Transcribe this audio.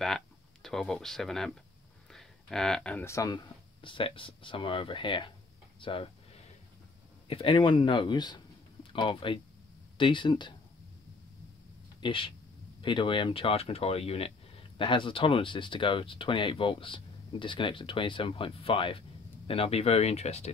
That 12 volts 7 amp, and the sun sets somewhere over here. So if anyone knows of a decent-ish PWM charge controller unit that has the tolerances to go to 28 volts and disconnect at 27.5, then I'll be very interested.